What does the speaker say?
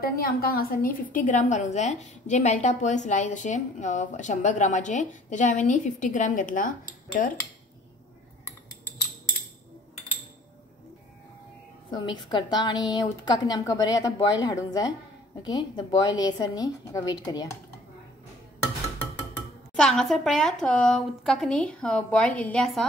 न्ही आमकां हांगासर न्ही 50 ग्राम घालूंक जाय, जे मेळटा पळय स्लायस अशें 100 ग्रामाचे, तेजे हांवें न्ही 50 ग्राम घेतला butter. So mix करता आनी उदकाक न्ही आमकां बरें आतां बॉयल हाडूंक जाय. ओके, बॉयल येसर न्ही हेका वेट करया. सो हांगासर पळयात उदकाक न्ही बॉयल येयल्लें आसा.